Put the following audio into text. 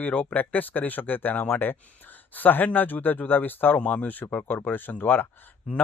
Practice કરી શકે તેના માટે શહેરના જુદા જુદા વિસ્તારોમાં મ્યુનિસિપલ કોર્પોરેશન દ્વારા.